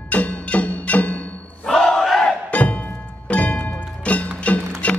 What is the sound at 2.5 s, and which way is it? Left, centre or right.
Music, left.